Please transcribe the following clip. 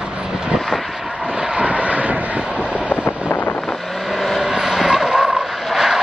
(no speech)